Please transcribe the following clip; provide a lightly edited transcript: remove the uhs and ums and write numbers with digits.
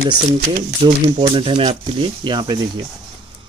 Lesson के जो भी इम्पोर्टेंट है मैं आपके लिए यहाँ पे देखिए।